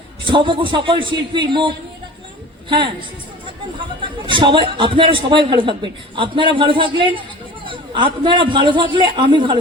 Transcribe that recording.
সকল শিল্পীর মুখ। হ্যাঁ, সবাই, আপনারা সবাই ভালো থাকবেন। আপনারা ভালো থাকলেন, আপনারা ভালো থাকলে আমি ভালো।